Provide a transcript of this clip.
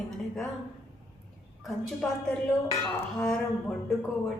ఏమనగా, కంచు పాత్రలో ఆహారం వండుకోవటం.